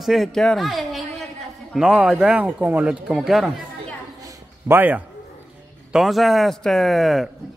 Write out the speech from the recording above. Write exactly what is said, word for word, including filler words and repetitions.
Sí, si quieren. No, ahí vean como, como quieran. Vaya. Entonces, este...